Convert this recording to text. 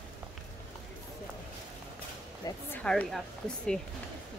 So, let's hurry up to see.